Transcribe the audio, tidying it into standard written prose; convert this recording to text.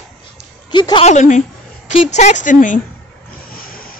Keep calling me. Keep texting me.